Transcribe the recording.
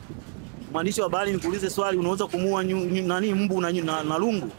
Mwandishi wa habari, nikuulize swali, unaweza kumuua nani mbu na lungu?